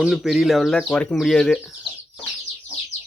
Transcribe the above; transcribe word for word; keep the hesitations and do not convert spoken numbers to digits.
ஒன்றும் பெரிய லெவலில் குறைக்க முடியாது.